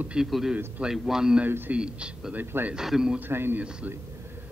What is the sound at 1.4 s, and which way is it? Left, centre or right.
Speech, right.